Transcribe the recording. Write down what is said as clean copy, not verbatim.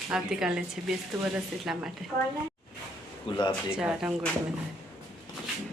આવતીકાલે છે બેસતું વરસ, એટલા માટે. ગુલાબ. ચા રંગોળી બનાવે.